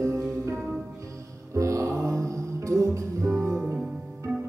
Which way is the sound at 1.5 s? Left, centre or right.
Right.